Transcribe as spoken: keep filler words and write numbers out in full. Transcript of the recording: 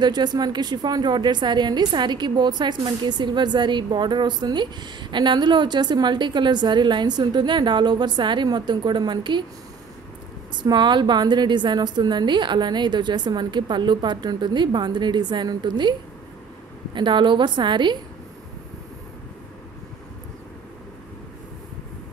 ఇది వచ్చేసి మనకి షిఫాన్ జార్జెట్ శారీ అండి. శారీకి బోత్ సైడ్స్ మనకి సిల్వర్ జరీ బార్డర్ వస్తుంది. అండ్ అందులో వచ్చేసి multi colour zari lines ఉంటుంది. And all over sari మొత్తం కూడా మనకి స్మాల్ బాందిని డిజైన్ వస్తుందండి. అలానే ఇది వచ్చేసి మనకి పళ్ళు పార్ట్ ఉంటుంది, బాందిని డిజైన్ ఉంటుంది. And all over sari.